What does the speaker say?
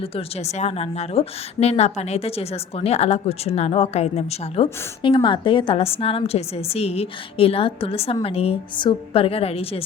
తుడిచేసే అని అన్నారు. నేను నా పని అయితే చేసేసుకొని అలా కూర్చున్నాను ఒక 5 నిమిషాలు. ఇంకా మా అత్తయ్య తలస్నానం చేసేసి ఇలా తులసమ్మని సూపర్గా రెడీ చేసి.